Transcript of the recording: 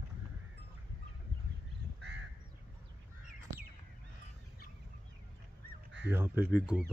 यहाँ पे भी गोबर।